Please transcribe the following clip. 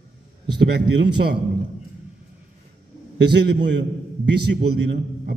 त्यस्तो व्यक्तिहरू पनि छ हाम्रोमा। त्यसैले म यो बेसी बोल्दिनँ।